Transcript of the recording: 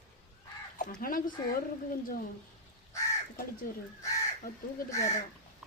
அகனாக்கு சோறு இருக்கு கொஞ்சம், தக்காளி சோறு. அவ தூக்கத்துக்கு வர்றா.